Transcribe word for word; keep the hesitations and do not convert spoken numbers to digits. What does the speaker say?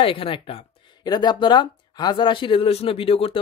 এখানে একটা। এটাতে আপনারা হাজার আশি রেজলিউশনে ভিডিও করতে।